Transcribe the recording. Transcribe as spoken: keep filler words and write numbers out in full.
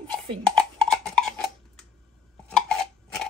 Enfim.